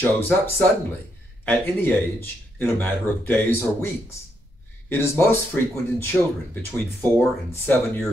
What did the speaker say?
Shows up suddenly, at any age, in a matter of days or weeks. It is most frequent in children between 4 and 7 years.